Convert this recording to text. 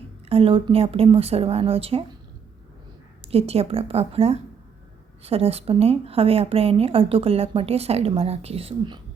આ લોટને આપણે મસળવાનો છે, જેથી આપણા ફાફડા સરસ બને. હવે આપણે એને અડધો કલાક માટે સાઈડમાં રાખીશું.